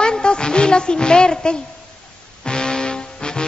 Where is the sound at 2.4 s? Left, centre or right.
Left.